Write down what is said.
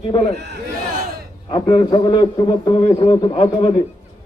কি বলেন? আপনারা সকলে ঐক্যবদ্ধভাবে এই সমস্ত ভাওতাবাদী।